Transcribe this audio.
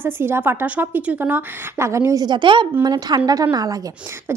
সিরা পাটা সব কিছু কেন লাগানি হয়েছে যাতে মানে ঠান্ডাটা না লাগে। তো।